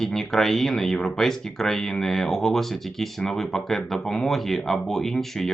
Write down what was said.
Західні країни, європейські країни оголосять якийсь новий пакет допомоги або інші.